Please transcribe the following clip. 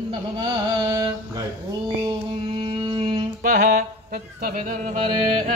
नमः। ॐ तत्सवितुर्वरे।